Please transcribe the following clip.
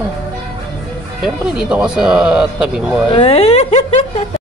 Siyempre, dito ka sa tabi mo ay.